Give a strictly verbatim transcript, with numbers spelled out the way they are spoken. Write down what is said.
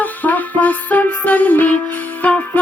Фа, фа, соль, соль, мі, фа, фа.